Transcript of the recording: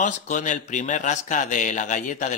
Vamos con el primer rasca de la galleta de